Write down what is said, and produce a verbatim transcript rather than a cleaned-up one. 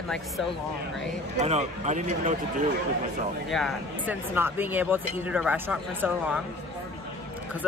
Like so long, right? I know. I didn't even know what to do with myself. Yeah. Since not being able to eat at a restaurant for so long, because